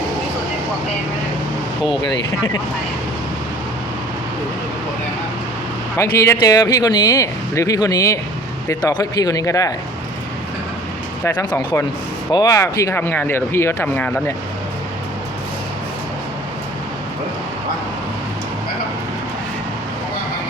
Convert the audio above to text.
ที่สุดในปลวกแดงเลย ถูกเลย ทางมอไซค์อะ บางทีจะเจอพี่คนนี้ หรือพี่คนนี้ ติดต่อพี่คนนี้ก็ได้ ได้ทั้งสองคน เพราะว่าพี่เขาทำงานเดี๋ยวพี่เขาทำงานแล้วเนี่ย ไปครับ ว่างๆมา